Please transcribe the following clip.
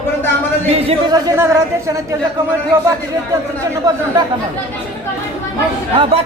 बीजेपीचा जे नगराध्यक्ष ना त्याच्या कमळ ठेवा, बाकीचे त्यांचं चिन्ह बदलून टाका मग. हा.